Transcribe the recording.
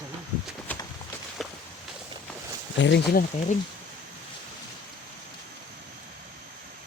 Nakahiring sila, nakahiring.